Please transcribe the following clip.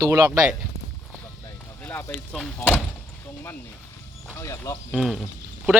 ตูล็อกได้ ล็อกได้ครับ เวลาไปส่งของส่งมันนี่เขาอยากล็อก ผู้ใด